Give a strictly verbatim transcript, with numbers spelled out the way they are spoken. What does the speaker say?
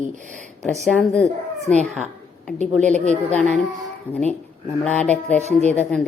പ്രശാന്ത് സ്നേഹ. അടിപൊളിയല്ലേ കേക്ക് കാണാനും? അങ്ങനെ നമ്മൾ ആ ഡെക്കറേഷൻ ചെയ്തൊക്കെ ഉണ്ട്.